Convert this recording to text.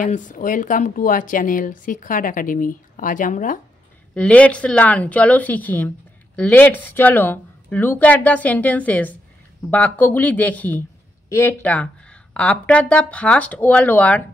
Friends, welcome to our channel শিক্ষার academy. আজ আমরা Let's learn, চলো শিখি। লেটস, চলো। Look at the sentences, বাক্যগুলি দেখি। এটা After the First World War.